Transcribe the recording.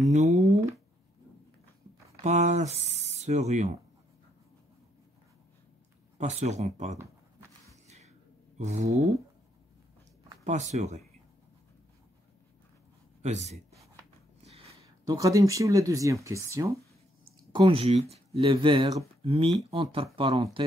Nous passerions. Passerons, pardon. Vous passerez. EZ. Donc, غادي نمشيو la deuxième question. Conjugue les verbes mis entre parenthèses.